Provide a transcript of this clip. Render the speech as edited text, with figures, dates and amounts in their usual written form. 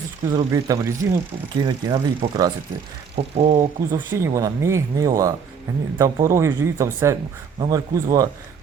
Зробити, там резину кинути, треба її покрасити. По кузовщині вона не гнила. Там пороги живі, там все, номер кузова.